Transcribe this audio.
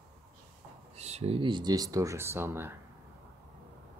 Все, и здесь то же самое.